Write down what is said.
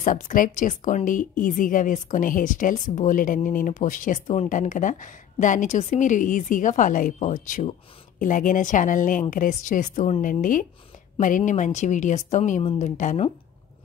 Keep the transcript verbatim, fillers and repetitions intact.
Subscribe చేసుకోండి. ఈజీగా వేసుకునే హెయిర్ స్టైల్స్ బోలెడన్ని నేను పోస్ట్ చేస్తూ ఉంటాను కదా, దాన్ని చూసి మీరు ఈజీగా ఫాలో అయిపోవచ్చు. ఇలాగే నా ఛానల్ని ఎంకరేజ్ చేస్తూ ఉండండి. మరిన్ని మంచి వీడియోస్తో మీ ముందుంటాను.